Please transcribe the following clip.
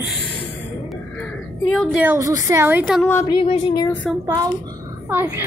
Meu Deus do céu, ele tá no abrigo Engenheiro São Paulo. Ai.